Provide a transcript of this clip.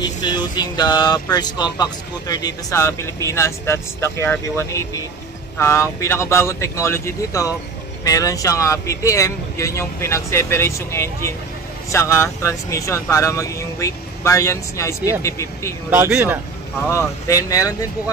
Introducing the first compact scooter dito sa Pilipinas, that's the KRV 180. Ang pinakabagong technology dito, meron siyang PTM, yun yung pinag-separate yung engine saka transmission para maging yung weight variance niya is 50-50 yung ratio. Bago yun ah. Oo. Then meron din po.